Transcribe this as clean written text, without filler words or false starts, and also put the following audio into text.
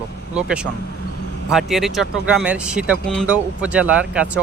Location Bhatiary চট্টগ্রামের সীতাকুণ্ড উপজেলার কাছে।